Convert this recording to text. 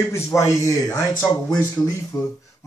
It's right here. I ain't talking Wiz Khalifa.